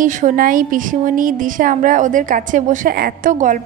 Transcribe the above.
সোনাই, পিসিমণি, দিশা, আমরা ওদের কাছে বসে এত গল্প।